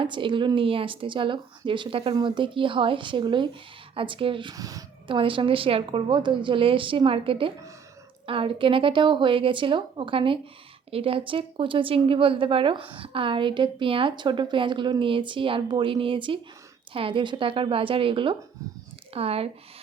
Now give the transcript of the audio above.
এগুলো নিয়ে আসতে। চলো 150 টাকার মধ্যে কি হয় সেগুলোই আজকের তোমাদের সঙ্গে শেয়ার করব। তো চলে এসেছি মার্কেটে, আর কেনাকাটাও হয়ে গেছিলো ওখানে। এটা হচ্ছে কুচো চিংড়ি বলতে পারো, আর এটা পেঁয়াজ, ছোটো পেঁয়াজগুলো নিয়েছি, আর বড়ি নিয়েছি। হ্যাঁ, 150 টাকার বাজার এগুলো। আর।